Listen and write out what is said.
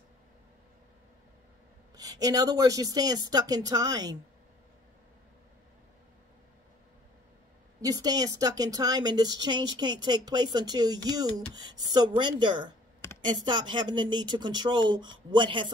In other words, you're staying stuck in time. You're staying stuck in time, and this change can't take place until you surrender and stop having the need to control what has